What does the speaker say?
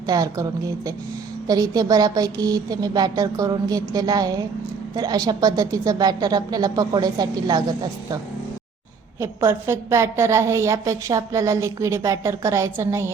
तयार करून घ्यायचं आहे. तर इथे बऱ्यापैकी इथे मी बॅटर करून घेतलेलं आहे. तर अशा पद्धतीचं बॅटर आपल्याला पकोड्यासाठी लागत असतं. हे परफेक्ट बॅटर आहे. यापेक्षा आपल्याला लिक्विड बॅटर करायचं नाही.